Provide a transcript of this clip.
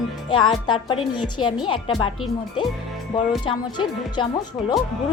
আর তারপরে নিয়েছি আমি একটা বাটির মধ্যে বড় চামচের 2 চামচ হলো গুঁড়ো।